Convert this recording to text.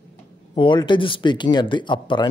Voltage is peaking at the upper end.